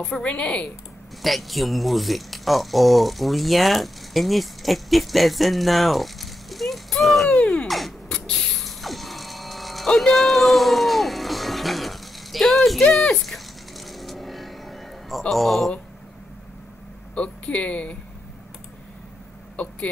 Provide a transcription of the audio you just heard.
For Renee. Thank you, music. Uh-oh, yeah, and it's active lesson now. Boom! Oh no! The disc! Uh-oh. Okay. Okay.